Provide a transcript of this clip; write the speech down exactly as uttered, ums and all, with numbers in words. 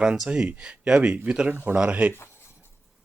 यावेळी वितरण होणार आहे.